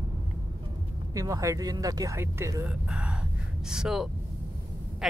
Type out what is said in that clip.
今ハイドロジェンだけ入ってる。So.